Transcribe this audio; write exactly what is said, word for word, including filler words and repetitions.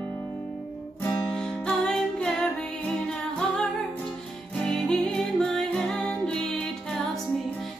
I'm carrying a heart in my hand, it helps me.